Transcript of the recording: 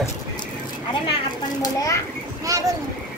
अरे मैं अपन बोलेगा। मैं बोलूंगा।